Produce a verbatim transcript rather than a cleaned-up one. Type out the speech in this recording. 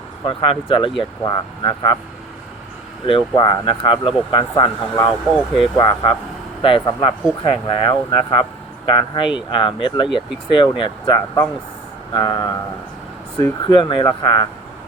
ค่อนข้างที่จะละเอียดกว่านะครับ เร็วกว่านะครับ ระบบการสั่นของเราก็โอเคกว่าครับ แต่สำหรับคู่แข่งแล้วนะครับ การให้อ่าเม็ดละเอียดพิกเซลเนี่ยจะต้อง อา ซื้อเครื่องในราคา